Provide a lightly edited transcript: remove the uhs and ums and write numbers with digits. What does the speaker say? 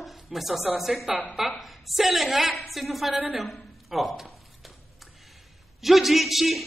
Mas só se ela acertar, tá? Se ela errar, vocês não fazem nada não. Ó. Judite.